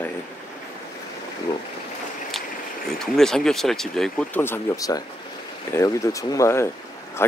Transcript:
그리고 여기 동네 삼겹살집, 여기 꽃돈 삼겹살. 예, 여기도 정말.